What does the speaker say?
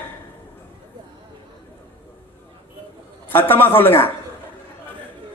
சத்தமா சொல்லுங்க.